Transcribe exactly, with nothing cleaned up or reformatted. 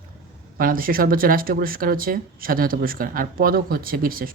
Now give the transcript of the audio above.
বাংলাদেশের সর্বোচ্চ রাষ্ট্রীয় পুরস্কার হচ্ছে স্বাধীনতা পুরস্কার, আর পদক হচ্ছে বীরশ্রেষ্ঠ।